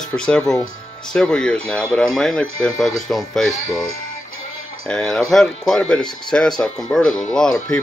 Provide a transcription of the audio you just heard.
For several years now, but I've mainly been focused on Facebook. And I've had quite a bit of success. I've converted a lot of people.